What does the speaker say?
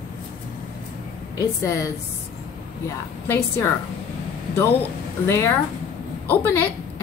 It says, yeah, place your dough there, open it.